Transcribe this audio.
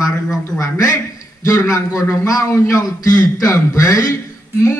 Maring wong tuane, njur nang kono mau nyong ditambahi.